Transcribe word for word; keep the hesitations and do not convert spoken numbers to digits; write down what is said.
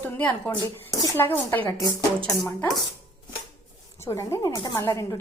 ఉంది అనుకోండి, ఇట్లాగే ఉంటలు కట్టేసుకోవచ్చు అనమాట. చూడండి, నేనైతే మళ్ళీ రెండు.